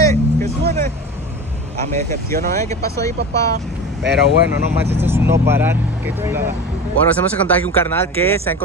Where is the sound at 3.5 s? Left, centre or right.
Right.